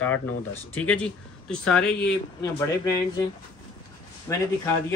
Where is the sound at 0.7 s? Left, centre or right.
Centre.